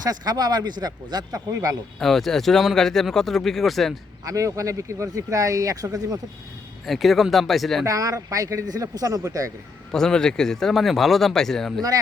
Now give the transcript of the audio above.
শ্বাস খাবো, আবার বীজ রাখবো। যাত্রা খুবই ভালো। ও, চূড়ামন গাড়িতে আপনি কতটুকু বিক্রি করছেন? আমি ওখানে বিক্রি করেছি প্রায় 100 কেজি মতো। কিরকম দাম পাইছিলেন? ওটা আমার পাইকারি দিয়েছিল 95 টাকা করে। 95 টাকা কেজি, তার মানে ভালো দাম পাইছিলেন আপনি। ওনারা।